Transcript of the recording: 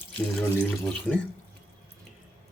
ఇందులో నీళ్లు పోసుకుని.